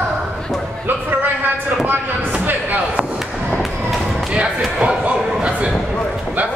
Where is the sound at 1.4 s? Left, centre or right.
Right.